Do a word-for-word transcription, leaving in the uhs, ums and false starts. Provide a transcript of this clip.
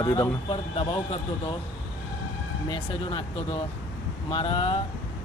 મારા ઉપર દબાવ કરતો હતો, મેસેજો નાખતો હતો મારા.